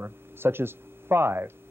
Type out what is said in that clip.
Such as 5,